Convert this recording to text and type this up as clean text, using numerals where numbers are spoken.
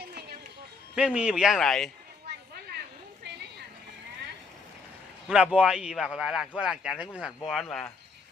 แม่งมีบ่อย่างไร มันว่าบออีว่าข่อยว่าล้างคือว่าล้างจานให้กูหันบอนว่า